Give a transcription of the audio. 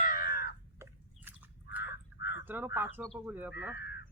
मित्रांनो, पाचवा पगोली आहे आपला.